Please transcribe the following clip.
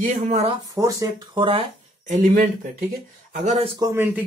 ये हमारा force act हो रहा है एलिमेंट पे, ठीक है। अगर इसको हम